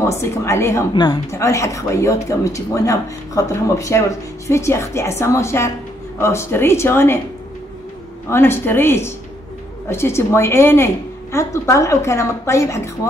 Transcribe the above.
اوصيكم عليهم. نعم. تعالوا حق خوياتكم تشوفونهم خاطرهم بشيء، إيش فيك يا أختي عسى ما شر؟ اشتريك أنا اشتريك، اشتريك بماي عيني. عطوا طلعوا كلام الطيب حق.